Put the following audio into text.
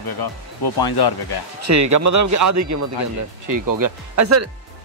रुपये का, वो 5000 रुपये का है। ठीक है, मतलब कि आधी कीमत के अंदर। ठीक हो गया। अच्छा सर।